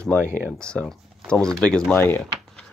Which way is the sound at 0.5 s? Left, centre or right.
Centre.